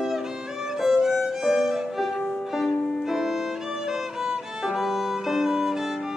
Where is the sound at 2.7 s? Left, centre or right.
Centre.